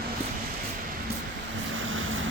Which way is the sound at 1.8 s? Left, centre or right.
Right.